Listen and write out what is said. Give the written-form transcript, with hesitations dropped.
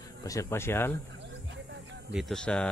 Pasyal-pasyal dito sa